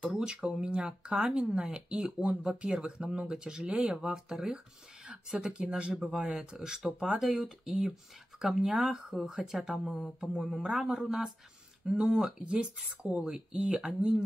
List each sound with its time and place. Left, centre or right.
0.2 s speech: centre
6.0 s speech: right
6.3 s speech: centre
11.8 s speech: centre
12.4 s speech: right; by 13.8 s centre
13.8 s speech: right